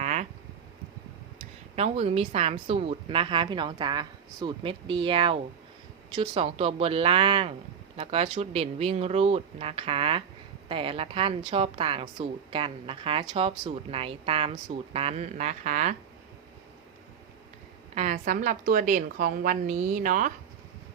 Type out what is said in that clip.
น้องหวึงมี 3 สูตรนะคะ พี่น้องจ๋าสูตรเม็ดเดียว ชุด 2 ตัวบนล่าง แล้วก็ชุดเด่นวิ่งรูดนะคะ แต่ละท่านชอบต่างสูตรกันนะคะ ชอบสูตรไหนตามสูตรนั้นนะคะ สำหรับตัวเด่นของวันนี้เนาะ